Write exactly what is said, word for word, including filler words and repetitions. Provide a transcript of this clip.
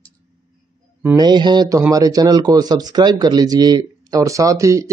नए हैं तो हमारे चैनल को सब्सक्राइब कर लीजिए और साथ ही।